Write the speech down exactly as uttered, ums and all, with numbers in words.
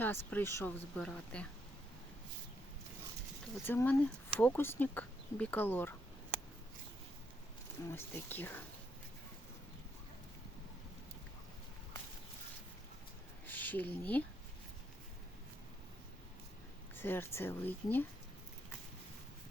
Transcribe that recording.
Час прийшов збирати. То це в мене фокусник біколор. Ось таких. Щільні, серцевидні.